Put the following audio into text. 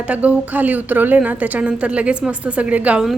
आता गहू खाली उतरवले ना, त्याच्यानंतर लगेच मस्त सगळे गाळून.